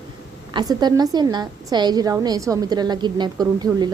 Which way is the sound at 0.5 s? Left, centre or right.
Centre.